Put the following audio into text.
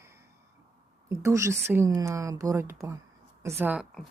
Дуже сильна боротьба за